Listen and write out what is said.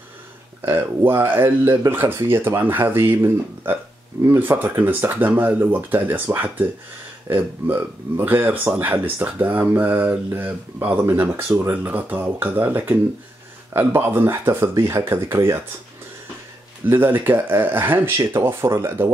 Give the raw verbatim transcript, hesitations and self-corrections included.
وبالخلفية طبعا هذه من من فترة كنا نستخدمها، وبالتالي أصبحت غير صالحة للاستخدام، بعض منها مكسور الغطاء وكذا، لكن البعض نحتفظ بها كذكريات. لذلك أهم شيء توفر الأدوات.